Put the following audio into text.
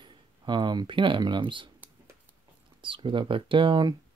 Peanut M&Ms. Screw that back down.